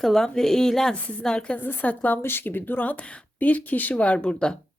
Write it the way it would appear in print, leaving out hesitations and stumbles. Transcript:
kalan ve eğilen, sizin arkanıza saklanmış gibi duran bir kişi var burada.